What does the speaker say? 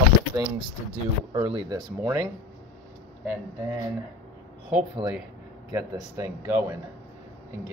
Couple things to do early this morning, and then hopefully get this thing going and get.